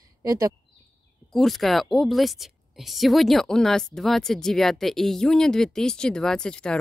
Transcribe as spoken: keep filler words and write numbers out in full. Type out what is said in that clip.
Это Курская область. Сегодня у нас двадцать девятое июня две тысячи двадцать второго.